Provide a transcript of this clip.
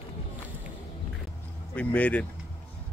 We made it.